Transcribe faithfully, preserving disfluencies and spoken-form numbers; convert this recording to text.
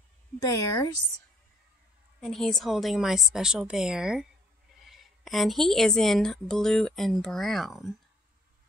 Bears. And he's holding my special bear. And he is in blue and brown.